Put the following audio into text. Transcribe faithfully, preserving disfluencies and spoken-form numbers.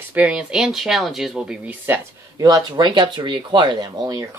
Experience and challenges will be reset. You'll have to rank up to reacquire them. Only your